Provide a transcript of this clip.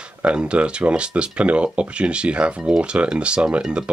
And to be honest, there's plenty of opportunity to have water in the summer in the